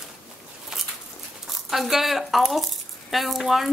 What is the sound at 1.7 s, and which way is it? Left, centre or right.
Speech, centre.